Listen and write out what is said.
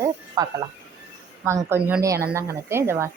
பார்க்கலாம் வாங்க. கொஞ்சோண்டு இடம் தான் கணக்கு. இதை வாஷ்.